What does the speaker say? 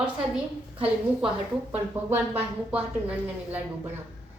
પ્રસાદી ખાલી મૂકવા હતું, પણ ભગવાન પાસે મૂકવા હતું નાની નાની લાડુ બનાવ.